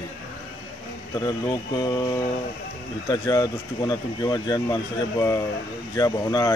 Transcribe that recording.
तर लोक हिताच्या दृष्टिकोनातून किंवा जनमानसाच्या ज्या भावना.